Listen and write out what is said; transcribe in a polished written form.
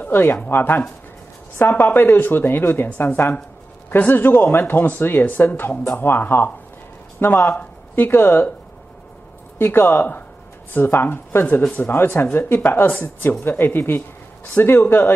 二氧化碳，38被6除等于6.33。可是如果我们同时也生酮的话，哈，那么一个脂肪分子的脂肪会产生129个 ATP，16个二。